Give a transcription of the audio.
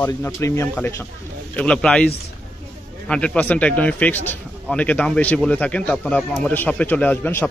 Original premium collection. এগুলো price 100% একদমই fixed. অনেকে দাম বেশি বলে থাকেন, তো আপনারা আমাদের শপে চলে আসবেন।